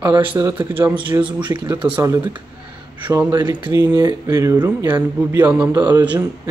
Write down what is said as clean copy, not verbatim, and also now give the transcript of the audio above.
Araçlara takacağımız cihazı bu şekilde tasarladık. Şu anda elektriğini veriyorum. Yani bu bir anlamda aracın